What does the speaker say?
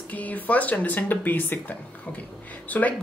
Ki first understand the basic thing. Okay, so like.